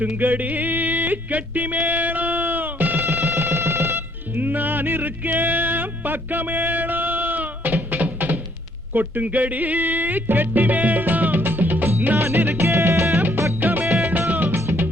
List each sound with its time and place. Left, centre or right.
0.0 s yodeling: right
3.0 s music: right
4.4 s music: right
12.4 s music: right
13.6 s music: right
13.8 s music: centre
14.1 s music: right
14.5 s music: right